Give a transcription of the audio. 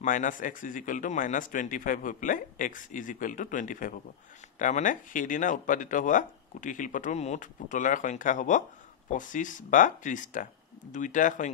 Minus x is equal to minus 25 হৈ পেলাই x is equal to 25 হ'ব। তাৰমানে সেইদিনা উৎপাদিত হোৱা কুটিৰ শিল্পটোৰ মুঠ পুতলাৰ সংখ্যা হ'ব 25 বা 30টা, দুইটা।